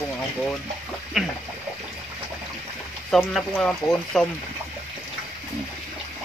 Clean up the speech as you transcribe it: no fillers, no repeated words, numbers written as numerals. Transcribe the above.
បងប្អូន សុំណាពុកម៉ែបងប្អូនសុំ។